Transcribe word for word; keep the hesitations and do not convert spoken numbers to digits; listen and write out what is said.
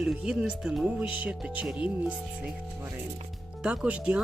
Жалюгідне становище та чарівність цих тварин. Також.